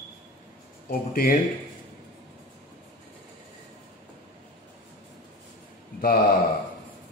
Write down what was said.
Obtained the